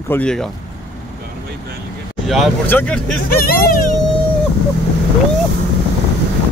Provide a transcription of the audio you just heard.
खोलिएगा यार।